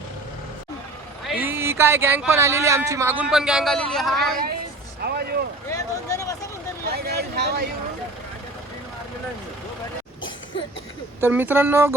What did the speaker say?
ही काय गँग पण आलेली आमची, मागून पण गँग आलेली. हाय. तर मित्रांनो.